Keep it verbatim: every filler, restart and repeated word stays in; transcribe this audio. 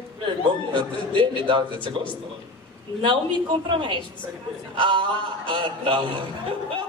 Vergonha até dele, você gostou? Não me compromete. Ah, ah, tá.